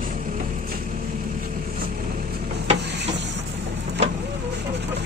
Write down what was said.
(no speech)